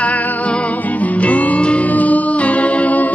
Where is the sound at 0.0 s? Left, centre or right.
Left.